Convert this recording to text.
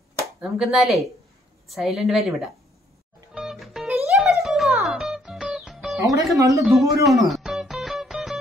നമുക്കെന്നാലേ silent Valley വിടാം. നെല്ലിയാമ്പതി പോവാ. അവിടെയൊക്കെ നല്ല ദൂരമാണ്.